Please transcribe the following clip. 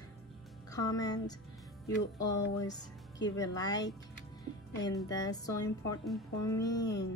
comment, you always give a like, and that's so important for me.